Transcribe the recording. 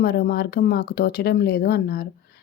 మరో మార్గం మాకు తోచడం లేదు అన్నారు.